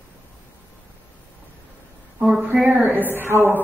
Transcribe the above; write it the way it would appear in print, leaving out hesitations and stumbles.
Our prayer is powerful.